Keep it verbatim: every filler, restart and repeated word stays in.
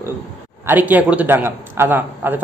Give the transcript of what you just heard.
அறிக்கையாக கொடுத்துட்டாங்க. அதான் அது.